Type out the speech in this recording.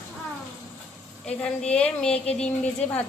এখান দিয়ে মেয়েকে ডিম ভেজে ভাত।